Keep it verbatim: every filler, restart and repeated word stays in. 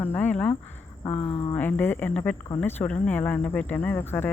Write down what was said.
ఇలా ఎండ ఎండబెట్టుకోండి. చూడండి ఎలా ఎండబెట్టానో. ఇది ఒకసారి.